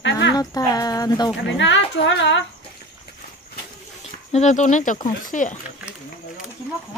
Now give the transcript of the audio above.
Nó ta đâu nó ta tôi nên cho không xịa.